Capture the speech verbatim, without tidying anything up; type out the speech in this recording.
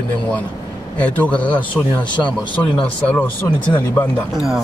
Ndenge wana toyoka kaka soni na chambre, soni na salon, soni ntina libanda.